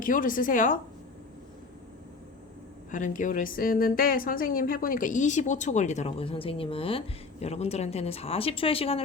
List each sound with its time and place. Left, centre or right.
0.0 s a woman's voice: left
2.9 s a woman's voice: left